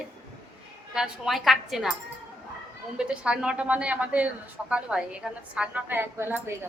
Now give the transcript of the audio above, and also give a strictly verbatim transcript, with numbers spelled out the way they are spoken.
কারণ সময় কাটছে না। মুম্বাইতে সাড়ে নটা মানে আমাদের সকাল হয়, এখানে সাড়ে নটা একবেলা হয়ে গেল।